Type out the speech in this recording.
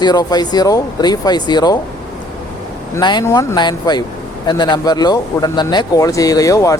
050 350 9195 എന്ന നമ്പറിലോ ഉടൻ തന്നെ കോൾ ചെയ്യുകയോ.